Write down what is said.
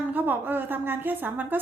เขาบอกเออทำงานแค่3 วันก็